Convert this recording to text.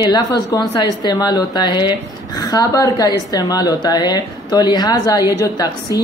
लफ्ज़ कौन सा इस्तेमाल होता है? ख़बर का इस्तेमाल होता है। तो लिहाजा ये जो तक़सीम।